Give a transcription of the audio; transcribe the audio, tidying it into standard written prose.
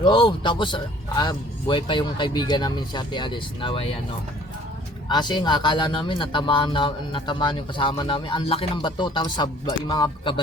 Oo, tapos buhay pa yung kaibigan namin si Ate Alice, naway ano. Kasi nga akala namin natamaan yung kasama namin. Ang laki ng bato tapos yung mga.